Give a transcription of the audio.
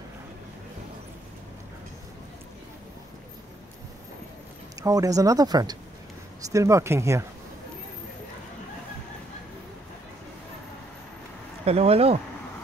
Oh, there's another friend still working here. Hello, hello.